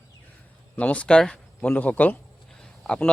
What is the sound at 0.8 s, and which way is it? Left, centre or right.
Speech, centre.